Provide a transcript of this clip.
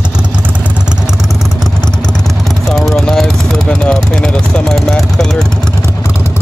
Sound real nice. They've been painted a semi-matte color.